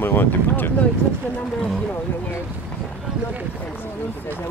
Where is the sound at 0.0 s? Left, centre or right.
Left.